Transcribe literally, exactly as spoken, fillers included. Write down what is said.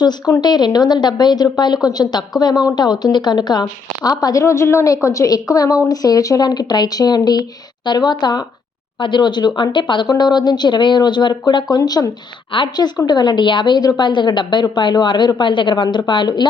చూసుకుంటే రెండు వందల డెబ్బై ఐదు రూపాయలు కొంచెం తక్కువ అమౌంట్ అవుతుంది కనుక ఆ పది రోజుల్లోనే కొంచెం ఎక్కువ అమౌంట్ని సేవ్ చేయడానికి ట్రై చేయండి. తరువాత పది రోజులు అంటే పదకొండవ రోజు నుంచి ఇరవై రోజు వరకు కూడా కొంచెం యాడ్ చేసుకుంటూ వెళ్ళండి. యాభై ఐదు రూపాయల దగ్గర డెబ్బై రూపాయలు, అరవై రూపాయల దగ్గర వంద రూపాయలు ఇలా.